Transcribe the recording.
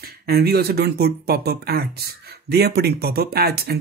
And we also don't put pop-up ads. They are putting pop-up ads and